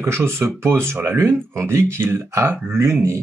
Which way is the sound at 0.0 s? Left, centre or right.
Right.